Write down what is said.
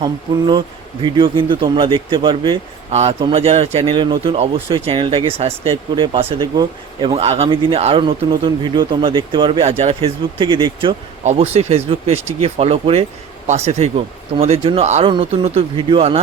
সম্পূর্ণ ভিডিও কিন্তু তোমরা দেখতে পারবে। আর তোমরা যারা চ্যানেলে নতুন, অবশ্যই চ্যানেলটাকে সাবস্ক্রাইব করে পাশে থেকো এবং আগামী দিনে আরও নতুন নতুন ভিডিও তোমরা দেখতে পারবে। আর যারা ফেসবুক থেকে দেখছো, অবশ্যই ফেসবুক পেজটিকে ফলো করে পাশে থেকো। তোমাদের জন্য আরও নতুন নতুন ভিডিও আনা।